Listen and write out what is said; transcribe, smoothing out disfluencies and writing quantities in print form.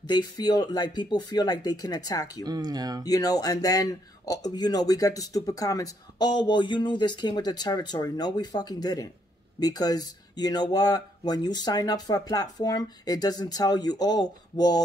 They feel like people feel like they can attack you. You know, and then, you know, we got the stupid comments. Oh, well, you knew this came with the territory. No, we fucking didn't. Because you know what? When you sign up for a platform, it doesn't tell you, oh, well,